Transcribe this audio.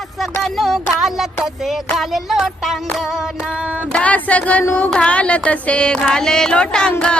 Ganu घालतसे Ghale लोटांगण. Das Ganu घालतसे Ghale लोटांगण.